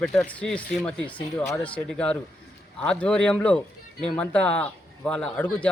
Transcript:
శ్రీమతి సింధు ఆదర్శ్ రెడ్డి గారు ఆధ్వర్యంలో మేమంతా వాళ్ళ అడుగు.